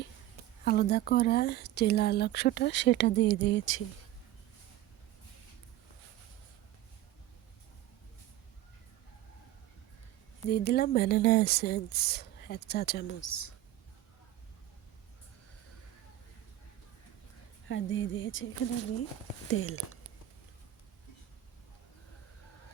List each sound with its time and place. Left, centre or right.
0.6 s speech: centre
10.5 s speech: centre
17.7 s speech: centre
19.5 s speech: left